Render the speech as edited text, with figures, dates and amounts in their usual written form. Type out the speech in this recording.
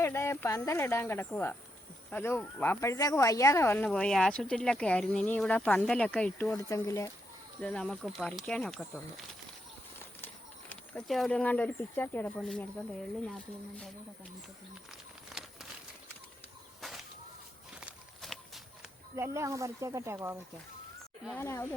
ഇവിടെ പന്തലിടാൻ കിടക്കുക. അത് അപ്പോഴത്തേക്ക് വയ്യാതെ വന്നു പോയി, ആശുപത്രിയിലൊക്കെ ആയിരുന്നു. ഇനി ഇവിടെ പന്തലൊക്കെ ഇട്ട് കൊടുത്തെങ്കിൽ ഇത് നമുക്ക് പറിക്കാനൊക്കത്തുള്ളൂ. കൊച്ചെ അവിടെ എങ്ങാണ്ട് ഒരു പിച്ചാത്തി കിടപ്പുണ്ട്, ഇനി എടുത്തോണ്ട് എള്ളിനകത്ത് എങ്ങാണ്ട് അതുകൂടെ കാണിക്കത്തുള്ളൂ. ഇതെല്ലാം അങ്ങ് പറിച്ചേക്കട്ടെ കോവയ്ക്ക. ഞാൻ അവിടെ.